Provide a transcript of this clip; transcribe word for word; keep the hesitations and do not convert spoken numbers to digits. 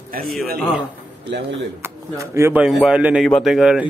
ये वाली। हाँ। इलेवन ले लो। ये भाई मोबाइल लेने की बातें कर रहे हैं।